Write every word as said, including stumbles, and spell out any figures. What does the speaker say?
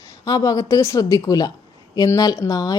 ആ ഭാഗത്തേക്ക് ശ്രദ്ധിക്കൂല. എന്നാൽ നായ.